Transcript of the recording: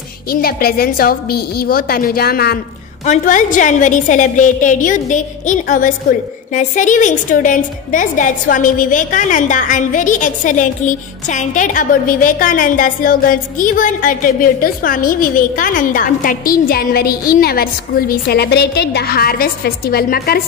In the presence of BEO Tanuja ma'am. On 12th January celebrated Youth Day in our school. Nursery wing students dressed as Swami Vivekananda and very excellently chanted about Vivekananda slogans given a tribute to Swami Vivekananda. On 13 January in our school we celebrated the harvest festival Makar.